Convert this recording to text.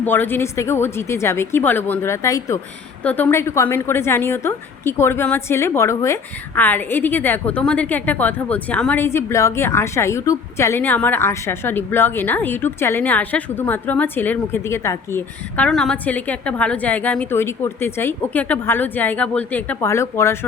বড় জিনিস থেকে ও জিতে যাবে। কি বলো বন্ধুরা, তাই তো? তো তোমরা একটু কমেন্ট করে জানিও তো কি করবে আমার ছেলে বড় হয়ে। আর এদিকে দেখো, তোমাদেরকে একটা কথা বলছি, আমার এই যে ব্লগে আসা, ইউটিউব চ্যানেলে আমার আসা, সরি ব্লগে না, ইউটিউব চ্যানেলে আসা শুধুমাত্র আমার ছেলের মুখের দিকে তাকিয়ে। কারণ আমার ছেলেকে একটা ভালো জায়গা আমি তৈরি করতে চাই। ওকে একটা ভালো জায়গা বলতে একটা ভালো পড়াশোনা।